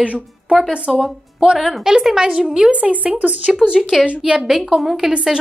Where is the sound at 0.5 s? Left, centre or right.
Centre.